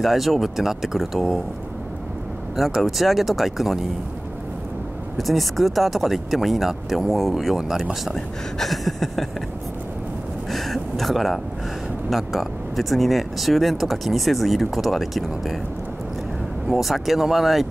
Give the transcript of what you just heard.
大丈夫ってなってくると、なんか打ち上げとか行くのに別にスクーターとかで行ってもいいなって思うようになりましたね。だからなんか別にね、終電とか気にせずいることができるので、もう酒飲まない。